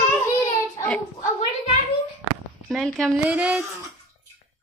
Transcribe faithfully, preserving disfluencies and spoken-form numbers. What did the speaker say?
Uh, what does that mean? መልካም ልደት።